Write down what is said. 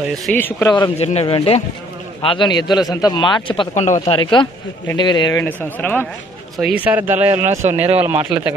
ఈ శుక్రవారం జరిగినటువంటి ఆదోని ఎద్దుల సంత మార్చి 11వ తారీఖు 2022 సంవత్సరం. సో ఈసారి ధరలు సో నేరుగా వాళ్ళు మాట్లాడితే.